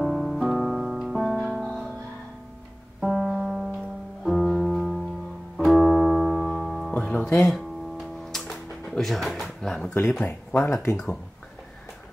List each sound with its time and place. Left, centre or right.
0.0 s music: centre
3.0 s music: centre
6.9 s music: centre
7.4 s music: centre
10.2 s speech: left